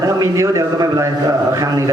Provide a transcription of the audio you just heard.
ถ้ามีนิ้วเดียวก็ไม่เป็นไรก็เอาข้างนี้